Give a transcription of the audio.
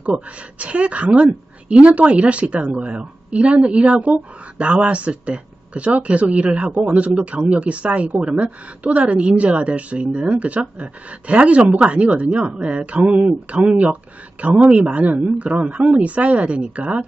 최강은 2년 동안 일할 수 있다는 거예요. 일하고 나왔을 때, 그죠? 계속 일을 하고 어느 정도 경력이 쌓이고 그러면 또 다른 인재가 될 수 있는, 그죠? 예, 대학이 전부가 아니거든요. 예, 경력, 경험이 많은 그런 학문이 쌓여야 되니까.